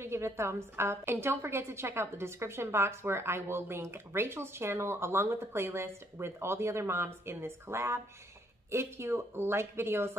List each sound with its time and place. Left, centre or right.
0.0 s a woman's voice: right